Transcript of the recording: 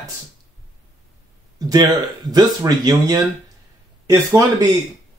This reunion is going to be,